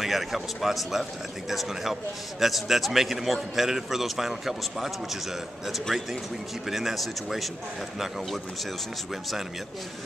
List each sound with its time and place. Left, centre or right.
0.0 s a man's voice: centre